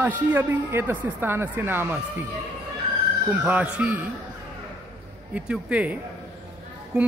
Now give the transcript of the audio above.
कुम्भाशी अपि एतस्य स्थानस्य नाम अस्ति। कुम्भाशी इत्युक्ते।